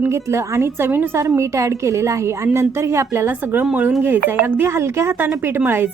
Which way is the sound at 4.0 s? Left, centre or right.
Right.